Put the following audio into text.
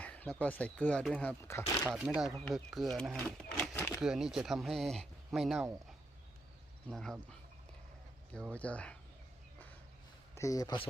แล้วก็ใส่เกลือด้วยครับขาดไม่ได้ก็คือเกลือนะครับ เกลือนี่จะทำให้ไม่เน่า นะครับ เดี๋ยวจะ เทผส